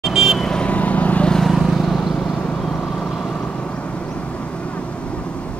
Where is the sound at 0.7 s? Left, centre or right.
Left.